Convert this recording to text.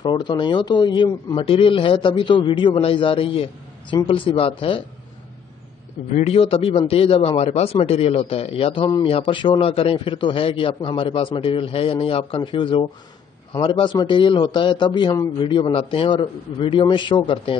Fraud तो नहीं हो। तो ये मटेरियल है तभी तो वीडियो बनाई जा रही है, सिंपल सी बात है। वीडियो तभी बनती है जब हमारे पास मटेरियल होता है। या तो हम यहाँ पर शो ना करें फिर तो है कि आप हमारे पास मटेरियल है या नहीं, आप कंफ्यूज हो। हमारे पास मटेरियल होता है तभी हम वीडियो बनाते हैं और वीडियो में शो करते हैं।